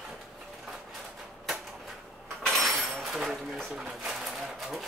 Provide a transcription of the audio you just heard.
Abakoze mwese.